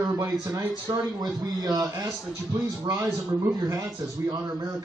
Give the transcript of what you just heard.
Everybody tonight, starting with, we ask that you please rise and remove your hats as we honor America.